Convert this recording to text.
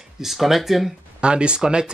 It's connecting and it's connecting.